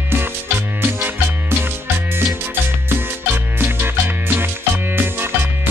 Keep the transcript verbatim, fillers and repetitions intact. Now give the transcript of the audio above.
(no speech)